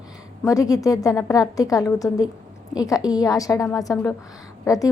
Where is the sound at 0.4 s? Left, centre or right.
Centre.